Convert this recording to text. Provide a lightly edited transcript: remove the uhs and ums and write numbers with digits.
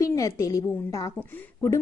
பின்னர் தெளிவு உண்டாகும்.